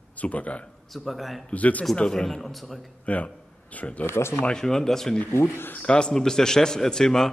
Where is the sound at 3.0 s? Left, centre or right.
Left.